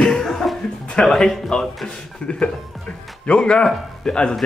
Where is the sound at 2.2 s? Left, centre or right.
Left.